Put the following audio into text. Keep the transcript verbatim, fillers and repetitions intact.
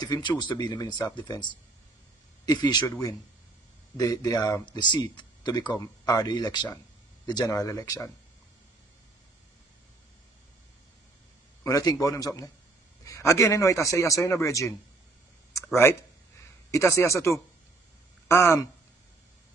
If him choose to be the Minister of Defense, if he should win the, the, um, the seat to become, or the election, the general election. When I think about him something, eh? Again, you know, it I say yes, you know, bridging, right? It I say yes too. Um,